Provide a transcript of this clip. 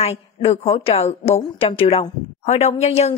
được hỗ trợ 400 triệu đồng. Hội đồng Nhân dân.